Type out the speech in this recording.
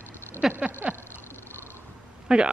Like,